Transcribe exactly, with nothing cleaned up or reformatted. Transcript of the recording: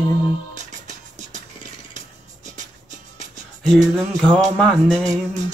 Hear them call my name.